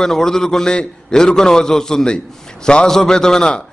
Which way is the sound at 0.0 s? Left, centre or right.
Centre.